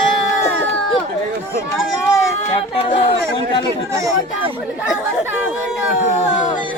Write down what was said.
Tractor कोण चालवत होता? छोटा मुलगा होता.